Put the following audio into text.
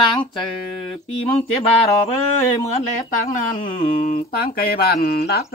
Láng chaư ꞌpi ꞌmứng ꞌchí ꞌva đo bới ꞌmứa ꞌlé ꞌtáng ꞌnặn, ꞌtáng cay bản đắc.